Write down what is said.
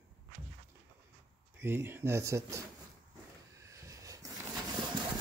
Puis, that's it.